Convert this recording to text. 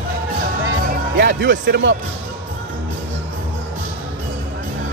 Yeah, do it. Sit him up.